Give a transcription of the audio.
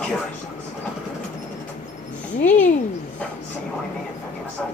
Jeez.